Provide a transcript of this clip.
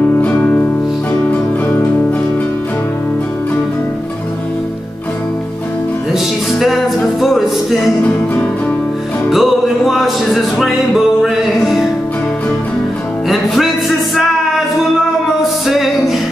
Then she stands before his sting, golden washes his rainbow ring, and princess eyes will almost sing.